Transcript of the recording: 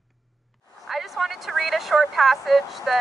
I just wanted to read a short passage that